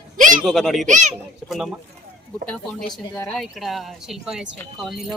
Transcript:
ఇంకొకరిని అడిగి తెలుసుకుందాం. చెప్పండి అమ్మా. బుట్టా ఫౌండేషన్ ద్వారా ఇక్కడ శిల్పా ఎస్టేట్ కాలనీలో.